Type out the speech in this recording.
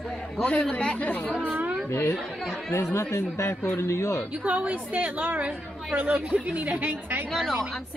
Go to the back road. There's nothing back road in New York. You can always stay at Laura for a little bit if you need a hang tight. No, I'm